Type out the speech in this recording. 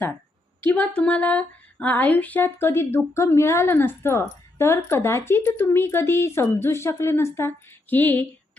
किंवा तुम्हाला आयुष्यात कधी दुःख मिळालं नसतं तर कदाचित तुम्ही कधी समजू शकले नसता की.